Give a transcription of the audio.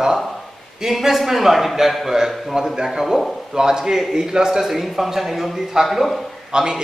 Investment multiplier তোমাদের দেখাবো। তো আজকে এই ক্লাসটা সেভিং ফাংশন এই অবধি থাকলো। আমি।